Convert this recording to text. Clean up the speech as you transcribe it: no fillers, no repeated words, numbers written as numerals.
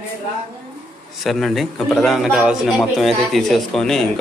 సరేనండి, ఇంకా ప్రధానంగా కావాల్సిన మొత్తం అయితే తీసేసుకొని.